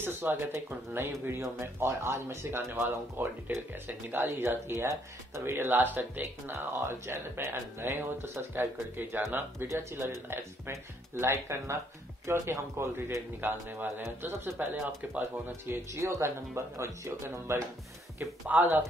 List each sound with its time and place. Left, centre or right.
0.0 s speech: right
4.7 s speech: right
5.4 s speech: right
6.5 s speech: right
15.9 s speech: right
18.5 s speech: right